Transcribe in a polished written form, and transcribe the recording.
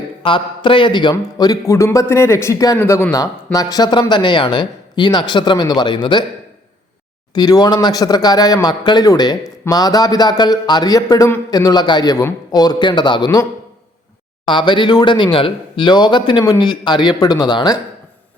അത്രയധികം ഒരു കുടുംബത്തിനെ രക്ഷിക്കാനുതകുന്ന നക്ഷത്രം തന്നെയാണ് ഈ നക്ഷത്രം എന്ന് പറയുന്നത്. തിരുവോണം നക്ഷത്രക്കാരായ മക്കളിലൂടെ മാതാപിതാക്കൾ അറിയപ്പെടും എന്നുള്ള കാര്യവും ഓർക്കേണ്ടതാകുന്നു. അവരിലൂടെ നിങ്ങൾ ലോകത്തിന് മുന്നിൽ അറിയപ്പെടുന്നതാണ്.